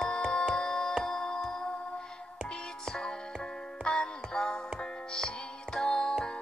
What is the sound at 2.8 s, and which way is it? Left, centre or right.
Music, centre.